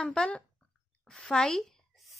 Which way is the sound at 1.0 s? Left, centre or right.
Centre.